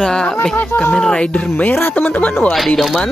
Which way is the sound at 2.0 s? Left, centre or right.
Left.